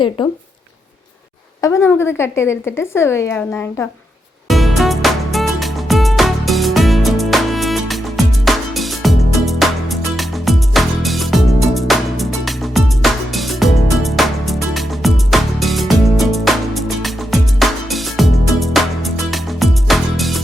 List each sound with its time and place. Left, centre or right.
1.8 s a woman's voice: left
3.3 s speech: left
4.4 s music: centre